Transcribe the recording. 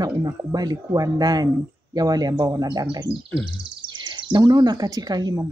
Unakubali kuwa ndani ya wale ambao wanadanganyika? Na unaona katika hii mambo.